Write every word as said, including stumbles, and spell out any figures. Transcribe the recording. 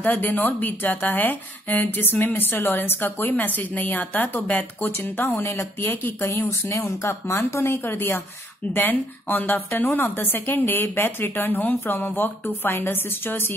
आधा दिन और बीत जाता है जिसमें मिस्टर लॉरेंस का कोई मैसेज नहीं आता, तो बेथ को चिंता होने लगती है कि कहीं उसने उनका अपमान तो नहीं कर दिया। Then on the afternoon of the second day, Beth returned home from a walk to find her sister.